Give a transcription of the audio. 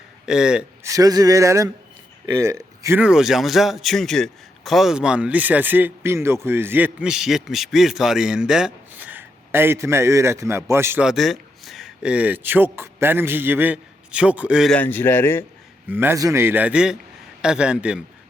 Sözü verelim Günür hocamıza. Çünkü Kağızman Lisesi 1970-71 tarihinde eğitime, öğretime başladı. Çok benimki gibi çok öğrencileri mezun eyledi. Efendim.